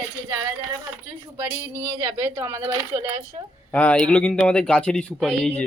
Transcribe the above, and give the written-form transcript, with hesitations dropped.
যারা যারা ভাবছো সুপারি নিয়ে যাবে তো আমাদের বাড়ি চলে আসো। হ্যাঁ, এগুলো কিন্তু আমাদের গাছেরই সুপারি, এই যে।